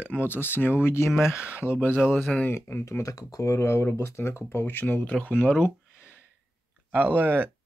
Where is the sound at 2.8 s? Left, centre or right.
Left.